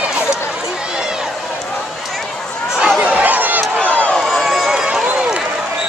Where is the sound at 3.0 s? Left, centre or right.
Right.